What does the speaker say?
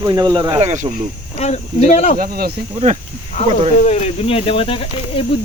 এলাকার সব লোক। দুনিয়া দেবতা এই।